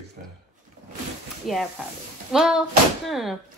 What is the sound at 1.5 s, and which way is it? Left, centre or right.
Speech, centre.